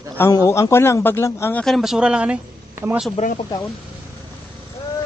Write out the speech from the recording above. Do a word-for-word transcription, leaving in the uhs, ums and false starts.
Ang oh, ang kuan lang, bag lang, ang akan basura lang ani. Ang mga sobra nga pagkaon.